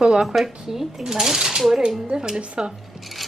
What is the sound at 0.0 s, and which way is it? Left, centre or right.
A woman's voice, centre.